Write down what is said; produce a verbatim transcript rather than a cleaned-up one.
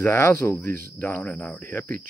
Dazzled these down and out hippie.